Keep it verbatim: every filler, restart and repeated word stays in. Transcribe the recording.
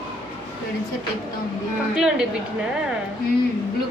Set అయిపోతా ఉంది. పక్కలో ఉండే పెట్టినా. బ్లూ.